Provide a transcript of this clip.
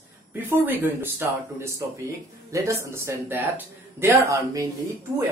Before we going to start today's topic, let us understand that there are mainly two